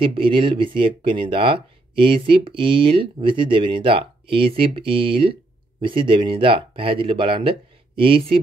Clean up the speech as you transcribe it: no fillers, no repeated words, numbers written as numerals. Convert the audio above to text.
21일 21 වෙනිදා, 22일 22 වෙනිදා, 22일 22 වෙනිදා. පැහැදිලිව බලන්න.